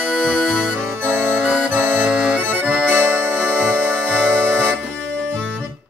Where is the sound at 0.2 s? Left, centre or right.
Centre.